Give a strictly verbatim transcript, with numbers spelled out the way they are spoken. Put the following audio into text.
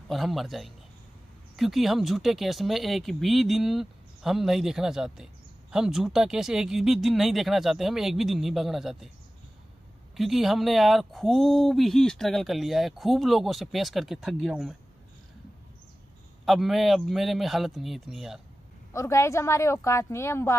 और हम मर जाएंगे, क्योंकि हम झूठे केस में एक भी दिन हम नहीं देखना चाहते। हम झूठा केस एक भी दिन नहीं देखना चाहते, हम एक भी दिन नहीं भागना चाहते, क्योंकि हमने यार खूब ही स्ट्रगल कर लिया है, खूब लोगों से पेश करके थक गया हूँ मैं। अब मैं अब मेरे में हालत नहीं है इतनी यार। और गाइस हमारी औकात नहीं है, हम।